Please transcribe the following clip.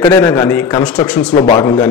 ఎక్కడైనా కానీ కన్స్ట్రక్షన్స్లో భాగంగా.